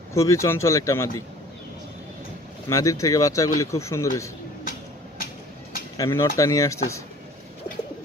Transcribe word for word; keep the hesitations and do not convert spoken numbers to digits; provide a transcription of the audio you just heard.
খুবই চঞ্চল একটা মাদি। মাদির থেকে বাচ্চাগুলি খুব সুন্দর হয়েছে। আমি নটটা নিয়ে আসতেছি।